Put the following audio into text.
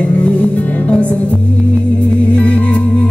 Ennyi az egész.